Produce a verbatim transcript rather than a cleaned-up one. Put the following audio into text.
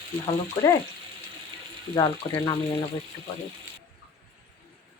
ভালো করে জাল করে নামিয়ে নেবো একটু পরে।